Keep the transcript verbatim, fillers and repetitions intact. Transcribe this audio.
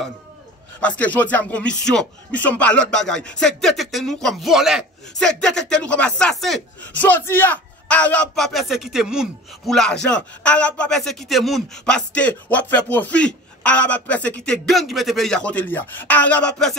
Parce que jodi a une mission, mission pas l'autre bagaille, c'est détecter nous comme voleurs, c'est détecter nous comme assassins. Jodi a, Arabe pas persécuter moun pour l'argent, Arabe pas persécuter moun parce que ou fait profit. Arabe pas persécuter gang qui mette pays à côté li. Arabe pas.